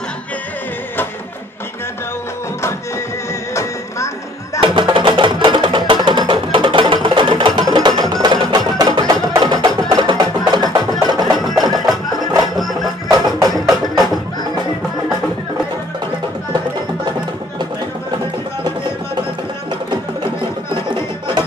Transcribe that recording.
Di nga daw ba dee. Man.